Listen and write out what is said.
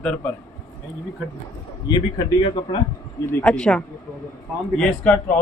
पर ये भी खड्डी का कपड़ा, ये देखिए। अच्छा, ये इसका।